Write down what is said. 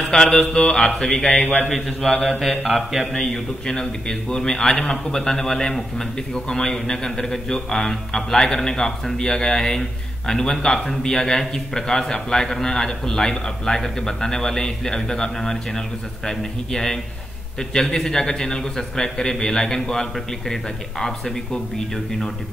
नमस्कार दोस्तों, आप सभी का एक बार फिर से स्वागत है आपके अपने YouTube channel Dipesh गौर में। आज हम आपको बताने वाले हैं मुख्यमंत्री सीखो कमाओ योजना के अंतर्गत जो अप्लाई करने का ऑप्शन दिया गया है, अनुबंध का ऑप्शन दिया गया है, किस प्रकार से अप्लाई करना है, आज आपको लाइव अप्लाई करके बताने वाले हैं। इसलिए अभी तक आपने हमारे चैनल को सब्सक्राइब नहीं किया है तो जल्दी से जाकर चैनल को सब्सक्राइब करें, बेल आइकन को ऑल पर क्लिक करें ताकि आप सभी को वीडियो की नोटिफिकेशन।